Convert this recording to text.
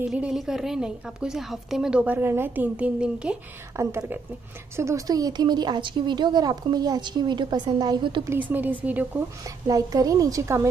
Daily daily कर रहे हैं, नहीं, आपको इसे हफ्ते में 2 बार करना है, 3-3 दिन के अंतर्गत में। सो दोस्तों, ये थी मेरी आज की वीडियो। अगर आपको मेरी आज की वीडियो पसंद आई हो तो प्लीज़ मेरी इस वीडियो को लाइक करें, नीचे कमेंट।